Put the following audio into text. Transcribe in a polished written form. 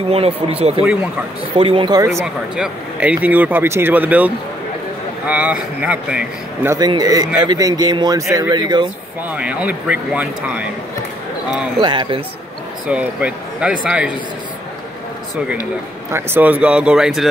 1 or 42? 41 cards. 41 cards? 41 cards, yep. Anything you would probably change about the build? Nothing. Nothing? Everything game one, set, ready to go? Fine. I only break one time. Well, that happens. So, but that desire is just so good in the deck. Alright, so let's go right into the